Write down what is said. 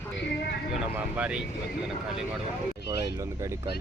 ಇದು ನಮ್ಮ ಅಂಬಾರಿ. ಇವತ್ತು ಇದನ್ನ ಖಾಲಿ ಮಾಡಬೇಕು. ಇಲ್ಲೊಂದು ಗಾಡಿ ಖಾಲಿ.